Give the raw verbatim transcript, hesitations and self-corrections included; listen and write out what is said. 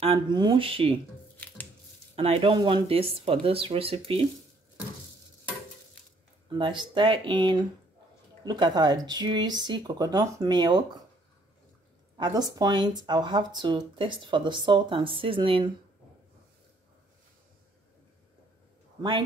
and mushy, and I don't want this for this recipe. And I stir in. Look at our juicy coconut milk. At this point, I'll have to test for the salt and seasoning. Mind